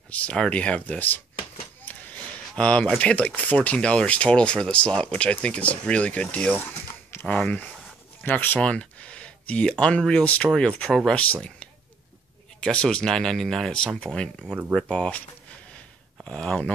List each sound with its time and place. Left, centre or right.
0.1 s speech: left
0.9 s speech: left
1.9 s a sound: left
2.5 s speech: left
8.2 s speech: left
8.5 s speech: left
12.5 s speech: centre
16.3 s speech: left